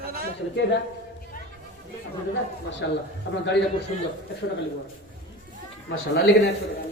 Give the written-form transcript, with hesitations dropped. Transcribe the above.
মাশাআল্লাহ, কে এটা? আপনার দাদা? মাশাআল্লাহ, আপনার দাড়িটা খুব সুন্দর। 100 টাকা লিখবো। মাশাআল্লাহ, লিখেন 100 টাকা।